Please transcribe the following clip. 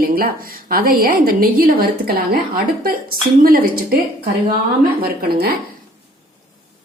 இல்லைங்களா, அதைய இந்த நெய்யில வறுத்துக்கலாங்க. அடுப்பு சிம்மில் வச்சுட்டு கருகாம வறுக்கணுங்க.